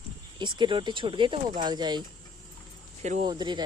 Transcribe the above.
इसकी रोटी छूट गई तो वो भाग जाएगी, फिर वो उधर ही।